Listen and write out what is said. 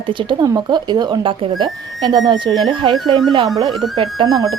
കത്തിച്ചിട്ട് നമുക്ക് ഇത് ഉണ്ടാക്കരുത്. എന്താണെന്ന് വെച്ച് കഴിഞ്ഞാൽ ഹൈ ഫ്ലെയിമിലാകുമ്പോൾ ഇത് പെട്ടെന്ന് അങ്ങോട്ട്